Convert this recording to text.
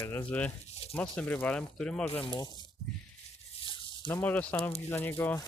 Z mocnym rywalem, który może stanowić dla niego